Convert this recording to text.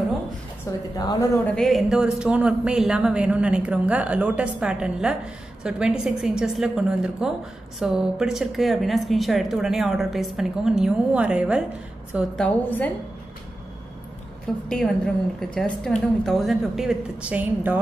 வரும். ஸோ இது டாலரோடவே எந்த ஒரு ஸ்டோன் ஒர்க்குமே இல்லாமல் வேணும்னு நினைக்கிறவங்க லோட்டஸ் பேட்டர்னில் ஸோ 26 இன்ச்சஸில் கொண்டு வந்திருக்கோம். ஸோ பிடிச்சிருக்கு அப்படின்னா ஸ்க்ரீன்ஷாட் எடுத்து உடனே ஆர்டர் ப்ளேஸ் பண்ணிக்கோங்க. New arrival. So 1050 வந்துடும் உங்களுக்கு. ஜஸ்ட் வந்து உங்களுக்கு 1050 வித் செயின்.